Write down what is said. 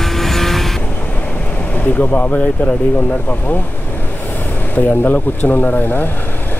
ఇదిగో బాబాయ్ అయితే రెడీగా ఉన్నాడు పాపం, ఎండలో కూర్చుని ఉన్నాడు ఆయన.